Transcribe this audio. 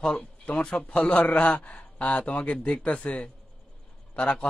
তোমার সব ফলোয়াররা তোমাকে দেখতেছে, তারা।